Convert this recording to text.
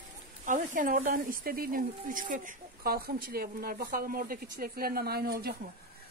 Alırken oradan istediğim 3 kök kalkım çileği bunlar. Bakalım oradaki çileklerle aynı olacak mı?